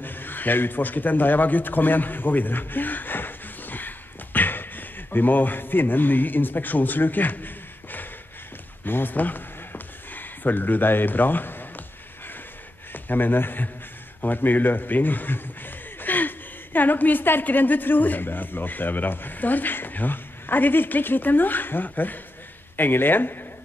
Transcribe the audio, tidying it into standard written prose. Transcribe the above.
Jeg utforsket den da jeg var gutt. Kom igjen, gå videre. Vi må finne en ny inspeksjonsluke. Nå, Astra, føler du deg bra? Jeg mener, det har vært mye løping. Jeg er nok mye sterkere enn du tror. Ja, det er flott, det er bra. Dorv, Ja. er vi virkelig kvitt dem nå? Ja, hør. Engel 1.